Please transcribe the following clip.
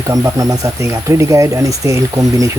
Come back naman sa ating 3D guide and STL combination.